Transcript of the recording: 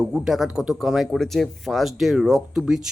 রঘু ডাকাত কত কামাই করেছে, ফার্স্ট ডে রক্তবীজ।